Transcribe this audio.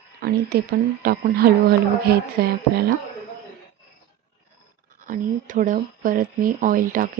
आणि ते पण टाकून हलवू हलवू घ्यायचं आहे आपल्याला. आणि थोडं परत मी ऑइल टाकेल.